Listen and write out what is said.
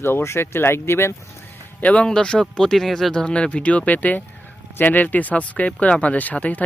অবশ্যই একটি লাইক দিবেন এবং দর্শক, প্রতিনিয়ত ধরনের ভিডিও পেতে চ্যানেলটি সাবস্ক্রাইব করে আমাদের সাথেই থাকবেন।